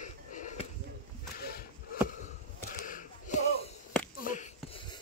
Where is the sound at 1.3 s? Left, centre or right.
Left.